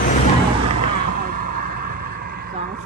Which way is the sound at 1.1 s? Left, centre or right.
Right.